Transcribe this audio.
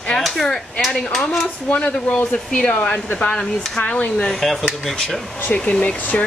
After adding almost one of the rolls of Fiddo onto the bottom, he's piling the half of the mixture, chicken mixture.